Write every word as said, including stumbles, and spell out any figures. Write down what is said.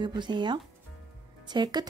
여기 보세요. 제일 끝.